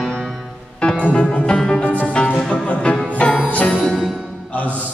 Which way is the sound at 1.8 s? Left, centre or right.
Left.